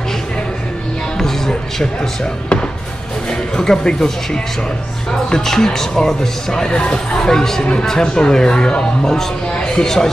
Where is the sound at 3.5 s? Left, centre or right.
Centre.